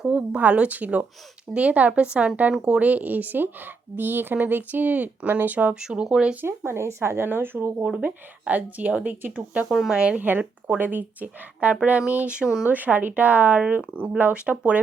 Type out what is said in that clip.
খুব ভালো ছিল। দিয়ে তারপর স্নান টান করে এসে দিয়ে এখানে দেখছি মানে সব শুরু করেছে, মানে সাজানো শুরু করবে। আর জিয়াও দেখছি টুকটাক ওর মায়ের হেল্প করে দিচ্ছে। তারপরে আমি এই সুন্দর শাড়িটা আর ব্লাউজটা পরে।